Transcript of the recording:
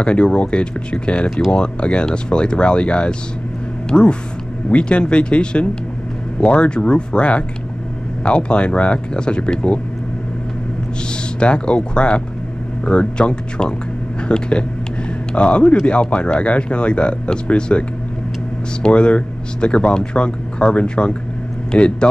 Gonna do a roll cage, but you can if you want. Again, that's for like the rally guys. Roof, weekend vacation, large roof rack, alpine rack. That's actually pretty cool. Stack oh crap, or junk trunk. Okay, I'm gonna do the alpine rack. I actually kind of like that. That's pretty sick. Spoiler, sticker bomb trunk, carbon trunk, and it